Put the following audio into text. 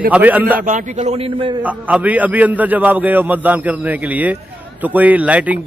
अभी अंदर बांटी कॉलोनी में अभी अंदर जब आप गए हो मतदान करने के लिए तो कोई लाइटिंग?